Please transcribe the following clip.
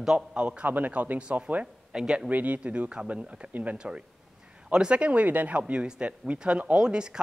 Adopt our carbon accounting software and get ready to do carbon inventory. Or the second way we then help you is that we turn all these